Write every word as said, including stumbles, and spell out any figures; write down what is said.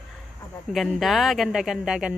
Ganda, ganda, ganda, ganda.